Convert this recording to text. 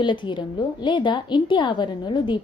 తీరంలో లేదా ఇంటి ఆవరణలో.